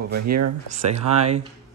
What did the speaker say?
Over here, say hi.